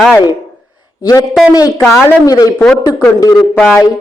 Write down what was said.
எத்தனை காலம் இதை போட்டுக் கொண்டிருப்பாய்?